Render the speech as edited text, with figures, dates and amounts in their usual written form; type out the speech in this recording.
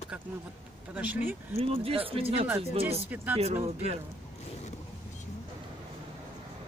Как мы вот подошли. Минут 10-15 было. 10-15 минут первого.